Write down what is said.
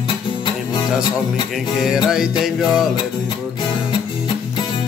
Tem muita sogra quem queira e tem viola do embrulhando.